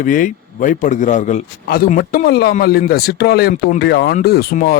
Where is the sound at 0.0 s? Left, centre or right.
Left.